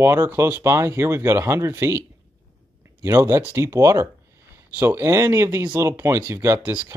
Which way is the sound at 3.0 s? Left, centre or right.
Right.